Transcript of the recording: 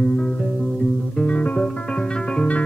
(no speech)